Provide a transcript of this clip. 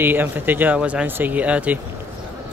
فتجاوز عن سيئاته.